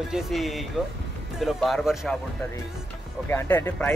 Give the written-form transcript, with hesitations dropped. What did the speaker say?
వచ్చేసి ఇగో ఇందులో barber shop ఉంటుంది. ఓకే, అంటే ప్రైస్.